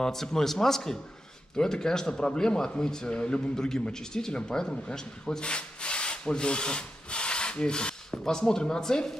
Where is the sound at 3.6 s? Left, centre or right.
Centre.